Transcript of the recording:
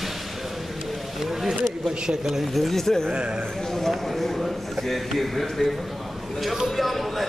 Registré che poi sceca, registré?